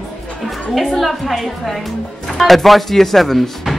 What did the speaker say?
It's a love-hate thing. Advice to year sevens.